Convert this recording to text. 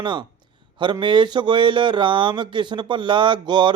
Harmesh Goyal, Ram Kishan Bhalla, Gaur.